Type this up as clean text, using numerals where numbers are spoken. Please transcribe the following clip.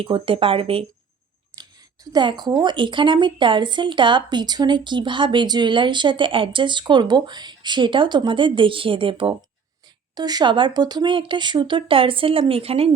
করতে পারবে। তো দেখো, এখানে আমি টার্সেলটা পিছনে কিভাবে জুয়েলারির সাথে অ্যাডজাস্ট করব সেটাও তোমাদের দেখিয়ে দেব। তো সবার প্রথমে একটা সুতোর টার্সেল আমি এখানে।